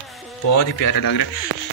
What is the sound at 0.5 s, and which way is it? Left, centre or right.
Speech, left.